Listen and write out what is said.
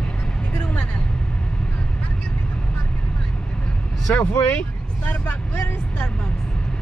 Di gedung mana? Safeway. Starbucks. Where is Starbucks?